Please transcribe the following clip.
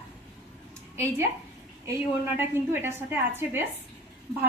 এই যে এই ওড়নাটা কিন্তু এটার সাথে আছে, বেশ ভালো।